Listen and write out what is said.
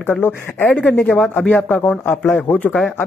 कर लो। ऐड करने के बाद अभी आपका अकाउंट अप्लाई हो चुका है। अब।